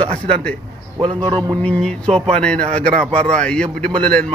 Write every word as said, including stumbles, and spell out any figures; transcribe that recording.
Accidenté wala nga romb nit ñi soo paanee ne grand pardon yëpp dimbale leen.